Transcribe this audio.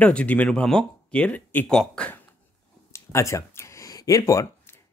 এটা হচ্ছে দ্বিমেরু ভ্রামকের একক। আচ্ছা, এরপর